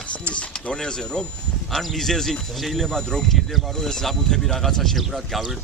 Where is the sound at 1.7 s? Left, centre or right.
Centre.